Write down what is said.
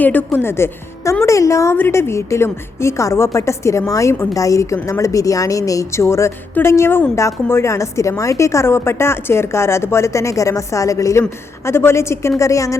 എടുക്കുന്നത്. നമ്മുടെ എല്ലാവരുടെ വീട്ടിലും ഈ കറുവപ്പട്ട സ്ഥിരമായും ഉണ്ടായിരിക്കും. നമ്മൾ ബിരിയാണി, നെയ്ച്ചോറ് തുടങ്ങിയവ ഉണ്ടാക്കുമ്പോഴാണ് സ്ഥിരമായിട്ട് ഈ കറുവപ്പട്ട ചേർക്കാറ്. അതുപോലെ തന്നെ ഗരം മസാലകളിലും അതുപോലെ ചിക്കൻ കറി അങ്ങനെ.